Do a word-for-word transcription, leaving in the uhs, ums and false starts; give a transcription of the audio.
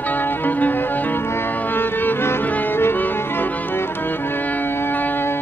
(no speech)